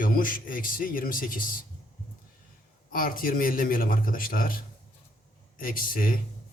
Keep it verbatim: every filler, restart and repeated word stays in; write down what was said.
Eksi yirmi sekiz. Artı yirmi ellemeyelim arkadaşlar. Eksi.